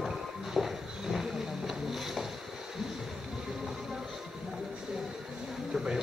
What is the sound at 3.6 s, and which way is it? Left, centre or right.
Music, centre.